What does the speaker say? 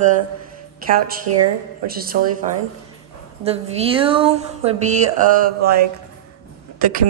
The couch here, which is totally fine. The view would be of like the